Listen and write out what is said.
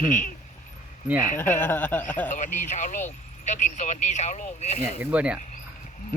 เนี่ย สวัสดีชาวโลก เจ้าถิ่นสวัสดีชาวโลกเนี่ย เนี่ยเห็นบ่เนี่ย